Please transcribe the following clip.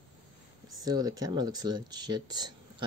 So the camera looks legit.